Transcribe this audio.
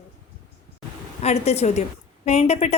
അടുത്ത ചോദ്യം, വേണ്ടപ്പെട്ട.